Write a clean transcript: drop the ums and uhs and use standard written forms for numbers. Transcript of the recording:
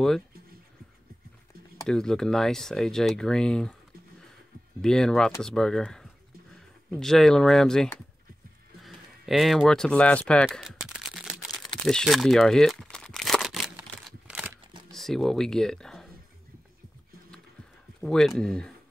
Wood. Dude's looking nice. AJ Green. Ben Roethlisberger. Jalen Ramsey. And we're to the last pack. This should be our hit. See what we get. Witten.